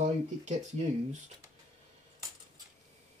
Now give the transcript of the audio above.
So it gets used.